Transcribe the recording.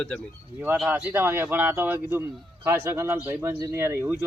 જમીન. એ વાત હાચી તમારી, પણ આ તો હવે કીધું ખાસ છગનલાલ ભાઈબંધ ને યાર એવું.